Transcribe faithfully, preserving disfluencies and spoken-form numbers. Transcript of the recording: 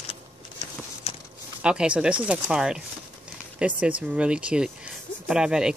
Okay, so this is a card. This is really cute, but I bet it